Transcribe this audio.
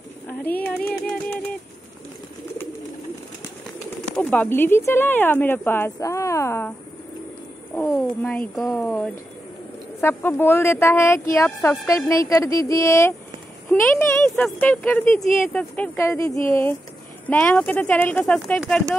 अरे अरे अरे अरे अरे, वो बबली भी चला आया मेरे पास। ओ my God, सबको बोल देता है कि आप सब्सक्राइब नहीं कर दीजिए। नहीं नहीं, सब्सक्राइब कर दीजिए, सब्सक्राइब कर दीजिए। नया होके तो चैनल को सब्सक्राइब कर दो।